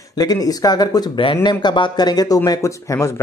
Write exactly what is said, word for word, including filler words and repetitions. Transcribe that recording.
लेकिन इसका अगर कुछ ब्रांड नेम का बात करेंगे तो मैं कुछ फेमस।